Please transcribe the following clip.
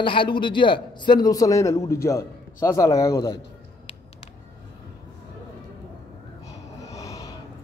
Waxaa lagu dhejiyaa sanad usan lahayna lagu dhejiyaa, saasaa lagaaga wadaa.